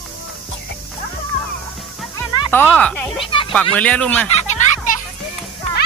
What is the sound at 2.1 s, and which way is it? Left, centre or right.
Music, centre.